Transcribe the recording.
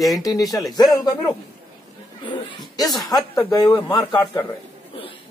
ये anti national है, ज़रा मिरो इस हद तक गए हुए मार काट कर रहे हैं।